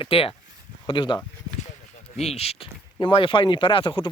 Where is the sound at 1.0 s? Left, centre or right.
Left.